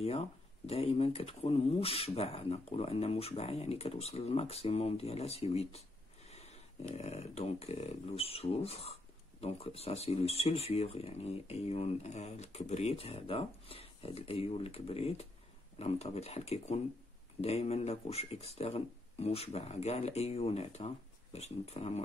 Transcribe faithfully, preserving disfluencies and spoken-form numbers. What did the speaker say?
دائما كتكون مشبعة. نقول أن مشبعة يعني كتوصل لل maximum ديالها c'est huit. Donc le soufre، donc ça c'est le sulfure، يعني ايون الكبريت. هذا هذا الايون الكبريت راه من طبيعة الحال كيكون دائما la couche externe مشبعة، كاع الايونات، باش نتفاهموا.